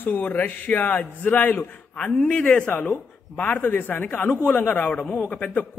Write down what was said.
Russia, Israel అన్ని దేశాలు భారతదేశానికి అనుకూలంగా రావడము ఒక పెద్ద.